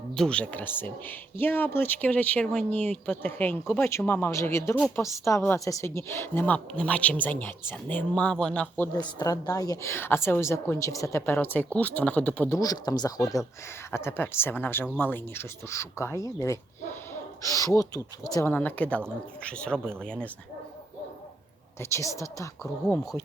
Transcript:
Дуже красивий. Яблучки вже червоніють потихеньку. Бачу, мама вже відро поставила. Це сьогодні нема чим зайнятися. Нема, вона ходить, страдає. А це ось закінчився тепер оцей курс, вона хоч до подружок там заходила. А тепер все, вона вже в малині щось тут шукає. Диви, що тут? Оце вона накидала, вона тут щось робила, я не знаю. Та чистота кругом, хоч.